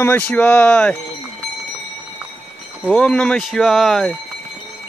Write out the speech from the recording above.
नमः शिवाय, ओम नमः शिवाय।